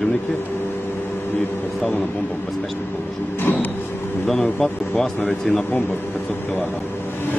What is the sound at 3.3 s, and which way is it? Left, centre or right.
Vehicle, left.